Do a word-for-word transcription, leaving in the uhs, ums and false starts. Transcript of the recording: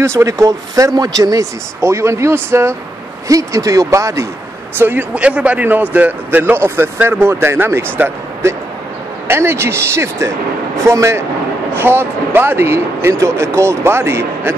What you call thermogenesis, or you induce uh, heat into your body. So you, everybody knows the, the law of the thermodynamics, that the energy shifted from a hot body into a cold body, and